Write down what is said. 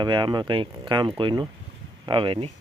હવે આમાં કંઈ કામ કોઈનું આવે નહીં.